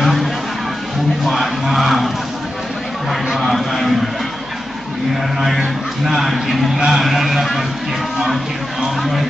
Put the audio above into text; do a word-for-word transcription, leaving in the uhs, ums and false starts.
คุณบาทมา ไม่ว่ากัน มีอะไรน่ากินน่านั้นแล้วก็เก็บเอาเก็บเอาไว้